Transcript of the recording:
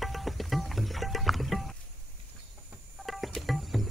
(no speech)